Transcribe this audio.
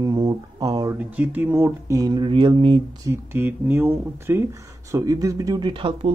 Mode or GT mode in Realme GT Neo 3. So if this video did helpful,